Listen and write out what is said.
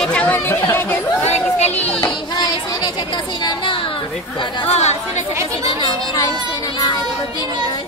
Cawan lagi lagi sekali. Hai, saya nak cakap saya Nana. Oh, saya nak cakap saya Nana. Hai, saya Nana. Happy birthday, Mirul.